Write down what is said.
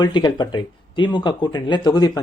Political பற்றி திமுக கூட்டணியில தொகுதி.